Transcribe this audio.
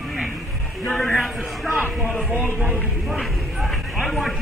You're going to have to stop while the ball goes in front of you. I want